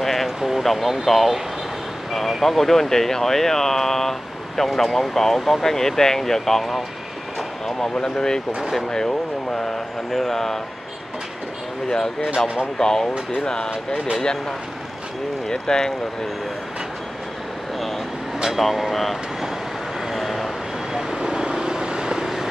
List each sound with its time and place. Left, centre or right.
0.0 s a sound: centre
0.6 s speech: centre
8.0 s speech: left
12.7 s speech: centre
15.4 s speech: left
18.6 s speech: centre
20.1 s vehicle: centre
21.1 s vehicle: right
22.2 s vehicle: centre